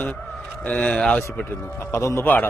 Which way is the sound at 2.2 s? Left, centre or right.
Left.